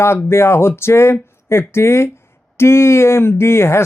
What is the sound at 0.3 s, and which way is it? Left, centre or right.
Speech, left.